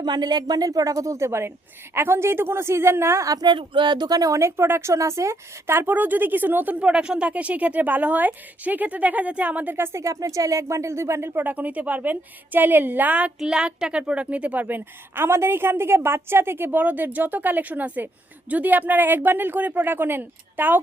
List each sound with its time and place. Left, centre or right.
0.0 s a woman's voice: right
3.4 s speech: right
11.3 s speech: right